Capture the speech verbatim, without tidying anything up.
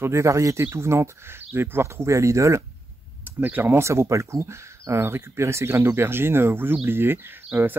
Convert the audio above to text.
Sur des variétés tout venantes, vous allez pouvoir trouver à Lidl, mais clairement ça vaut pas le coup. Euh, récupérer ces graines d'aubergine, vous oubliez. Euh, ça